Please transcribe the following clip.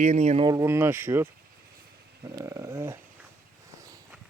Yeni yeni olgunlaşıyor.